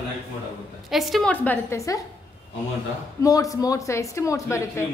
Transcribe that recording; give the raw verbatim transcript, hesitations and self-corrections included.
Night mode ಆಗುತ್ತೆ. ಎಷ್ಟು modes ಬರುತ್ತೆ sir? Amount? Modes modes ಎಷ್ಟು ಮೋಡ್ಸ್ ಬರುತ್ತೆ?